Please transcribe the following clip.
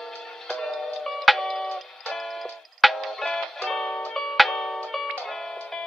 (no speech)